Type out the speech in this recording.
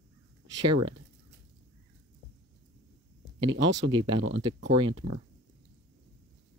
Shared. And he also gave battle unto Coriantumr.